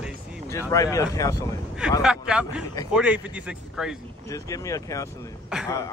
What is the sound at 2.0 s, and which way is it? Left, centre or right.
Speech, centre.